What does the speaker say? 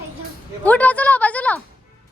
उठ, बाजूला बाजूला.